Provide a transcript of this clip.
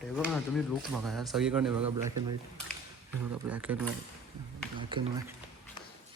हे बघा ना तुम्ही, लुक बघा यार सगळीकडे. बघा, black and white. हे बघा, black and white, black and white.